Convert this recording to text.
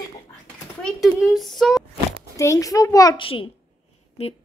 Create the new song. Thanks for watching.